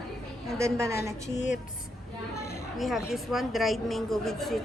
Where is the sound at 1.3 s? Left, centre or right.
Left.